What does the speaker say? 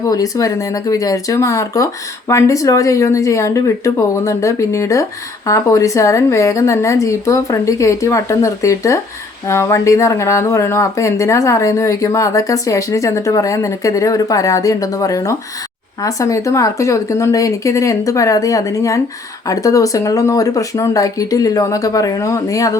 Police വരുന്നതെന്നൊക്കെ വിചാരിച്ചു Marco വണ്ടി slow ചെയ്യുമെന്ന് ചെയ്യാണ്ട് വിട്ടു പോകുന്നുണ്ട്. പിന്നീട് ആ പോലീസുകാരൻ വേഗം തന്നെ ജീപ്പ് ഫ്രണ്ടിൽ കയറ്റി വട്ടം നിർത്തിയിട്ട് വണ്ടിയിൽ നിന്ന് ഇറങ്ങടാന്ന് പറയണു. അപ്പോൾ എന്തിനാ സാറേന്ന് ചോദിക്കുമ്പോൾ അതൊക്കെ സ്റ്റേഷനിൽ ചെന്നിട്ട് പറയാം, നിനക്കെതിരെ ഒരു പരാതി ഉണ്ടെന്ന് പറയണു. ആ സമയത്ത് മാർക്ക് ചോദിക്കുന്നുണ്ട്, എനിക്കെതിരെ എന്ത് പരാതി, അതിന് ഞാൻ അടുത്ത ദിവസങ്ങളിലൊന്നും ഒരു പ്രശ്നം ഉണ്ടാക്കിയിട്ടില്ലല്ലോ എന്നൊക്കെ പറയണു. നീ അത്